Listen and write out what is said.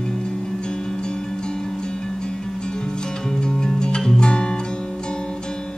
(no speech)